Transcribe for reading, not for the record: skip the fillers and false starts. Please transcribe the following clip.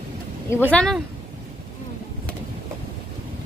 Ibu sana.